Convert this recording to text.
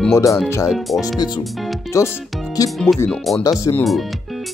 Mother and Child Hospital. Just keep moving on that same road.